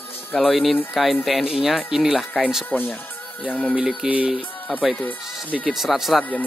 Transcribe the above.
Kalau ini kain TNI-nya, inilah kain sponnya yang memiliki apa itu sedikit serat-serat ya.